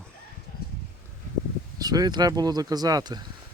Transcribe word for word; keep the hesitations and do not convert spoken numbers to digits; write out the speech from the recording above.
Що їй треба було доказати?